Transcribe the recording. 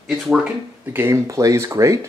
It's working. The game plays great.